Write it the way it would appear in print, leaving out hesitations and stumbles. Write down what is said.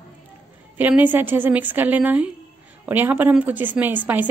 फिर हमने इसे अच्छे से मिक्स कर लेना है। और यहाँ पर हम कुछ इसमें स्पाइसेस।